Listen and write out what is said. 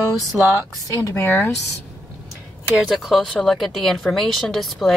Locks and mirrors. Here's a closer look at the information display.